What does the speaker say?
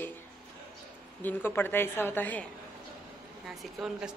दिन को पर्दा ऐसा होता है, यहाँ से कौन।